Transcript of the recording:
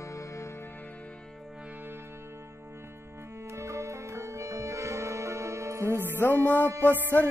زما په سر.